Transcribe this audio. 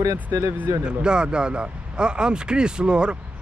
Concurenții televiziunilor. Da, da, da. Am scris lor.